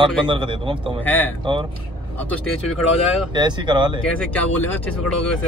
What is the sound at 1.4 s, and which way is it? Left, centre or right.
Speech, centre.